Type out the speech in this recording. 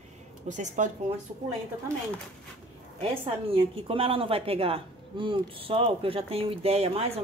Vocês podem pôr uma suculenta também. Essa minha aqui, como ela não vai pegar muito sol, que eu já tenho ideia mais ou